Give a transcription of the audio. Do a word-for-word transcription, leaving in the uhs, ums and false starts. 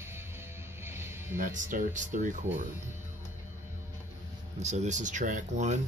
And that starts the record. And so this is track one.